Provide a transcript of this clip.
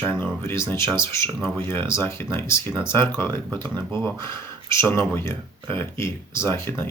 В різний час вшановує Західна і Східна церква, але якби там не було, вшановує і Західна,